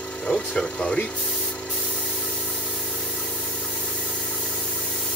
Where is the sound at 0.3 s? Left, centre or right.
Centre.